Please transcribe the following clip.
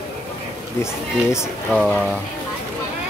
This is